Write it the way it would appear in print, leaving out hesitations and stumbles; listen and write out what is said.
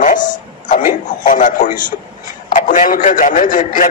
আমি ঘোষণা কৰিছো। আপোনালোকে জানে যে এতিয়া।